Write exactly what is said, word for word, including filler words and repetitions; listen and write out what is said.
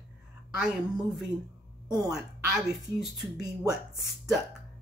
I am moving on. I refuse to be what? Stuck.